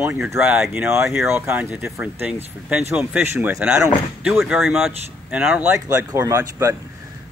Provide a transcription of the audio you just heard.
Want your drag. You know, I hear all kinds of different things. Depends who I'm fishing with, and I don't do it very much, and I don't like leadcore much, but